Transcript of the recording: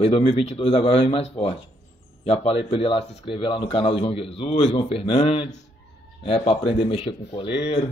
Em 2022 agora vem mais forte. Já falei para ele lá se inscrever lá no canal do João Jesus, João Fernandes, né, para aprender a mexer com coleiro.